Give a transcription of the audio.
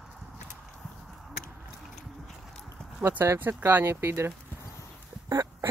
Moc se nepředkláněj, Peter.